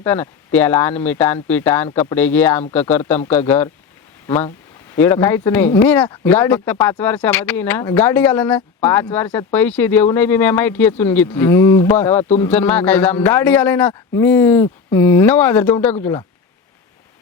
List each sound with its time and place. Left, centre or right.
0.0 s speech: centre
4.9 s speech: centre